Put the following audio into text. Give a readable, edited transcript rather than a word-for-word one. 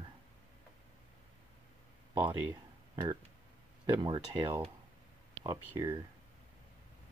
Body, or a bit more tail up here.